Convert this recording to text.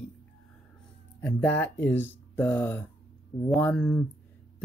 And that is the one.